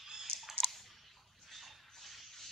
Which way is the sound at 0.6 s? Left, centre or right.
Centre.